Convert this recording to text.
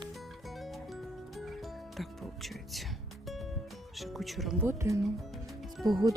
Так получается. Ще кучу роботи, ну, з погодою.